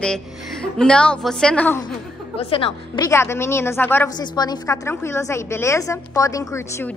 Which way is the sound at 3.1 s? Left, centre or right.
Left.